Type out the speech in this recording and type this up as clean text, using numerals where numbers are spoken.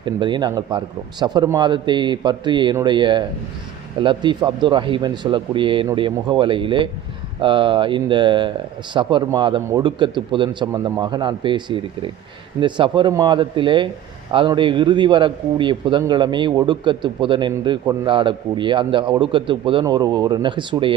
என்பதை நாங்கள் பார்க்கிறோம். சஃபர் மாதத்தை பற்றி என்னுடைய லத்தீஃப் அப்துல் ரஹீம் என்று சொல்லக்கூடிய என்னுடைய முகவலையிலே இந்த சஃபர் மாதம் ஒடுக்கத்து புதன் சம்பந்தமாக நான் பேசியிருக்கிறேன். இந்த சஃபர் மாதத்திலே அதனுடைய இறுதி வரக்கூடிய புதன்கிழமை ஒடுக்கத்து புதன் என்று கொண்டாடக்கூடிய அந்த ஒடுக்கத்து புதன் ஒரு நெகசுடைய